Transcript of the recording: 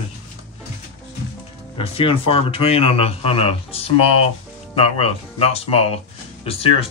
They're few and far between on a small, not real, not small, the Cirrus.